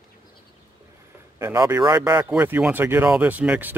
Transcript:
And I'll be right back with you once I get all this mixed